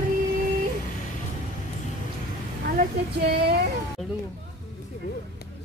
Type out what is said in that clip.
Halo Cece. Halo.